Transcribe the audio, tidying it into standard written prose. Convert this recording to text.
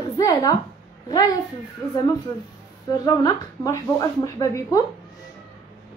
غزاله غاية زعما في الرونق. مرحبا وألف مرحبا بكم.